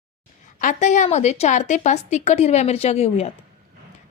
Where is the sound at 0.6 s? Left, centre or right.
Left.